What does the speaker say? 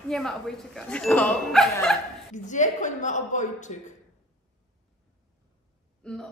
Nie ma obojczyka. Dobrze. Gdzie koń ma obojczyk? No.